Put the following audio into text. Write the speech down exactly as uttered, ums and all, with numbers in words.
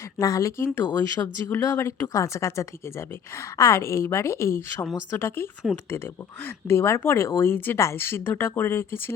নাহলে কিন্তু ওই সবজিগুলো আবার একটু কাঁচা কাঁচা থেকে যাবে। আর এইবারে এই সমস্তটাকেই ফুটতে দেবো। দেওয়ার পরে ওই যে ডাল সিদ্ধটা করে রেখেছিলাম।